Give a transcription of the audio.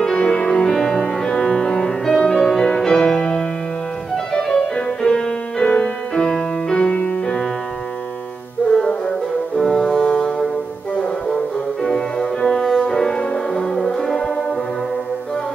(no speech)